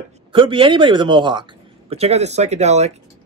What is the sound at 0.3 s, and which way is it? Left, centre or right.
Speech, centre.